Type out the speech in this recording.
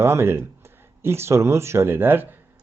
Devam edelim. İlk sorumuz şöyle der.